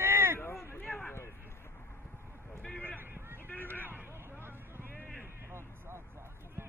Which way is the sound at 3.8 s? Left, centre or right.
Right.